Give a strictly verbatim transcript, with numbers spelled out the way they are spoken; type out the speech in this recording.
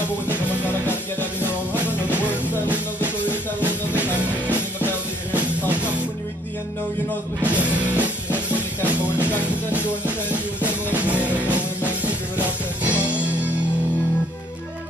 With oh my God, I gotta get out of here. I'll have another word to tell, another story to tell, another time to sing in the bell. Do you hear the clock stop when you reach the end? No, you know, but you can't comprehend when you can't go in the back, pretend you understand you assemble and the only man figure it out then.